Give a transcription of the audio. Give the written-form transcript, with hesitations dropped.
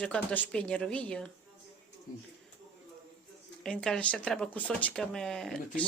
Quando spegnere video. Він каже, ще треба кусочками. Ma ti